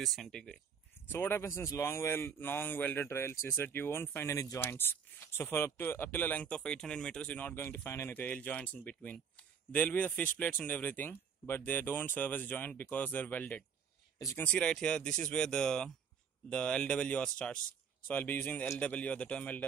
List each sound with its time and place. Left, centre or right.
0.0 s speech: centre
1.1 s speech: left
1.5 s speech: left
4.3 s speech: left
4.6 s speech: left
6.4 s speech: centre
7.5 s speech: left
8.1 s speech: left